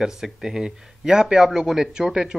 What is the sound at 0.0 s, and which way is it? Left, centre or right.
A man's voice, centre.